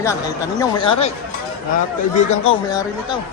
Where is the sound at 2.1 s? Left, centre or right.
Centre.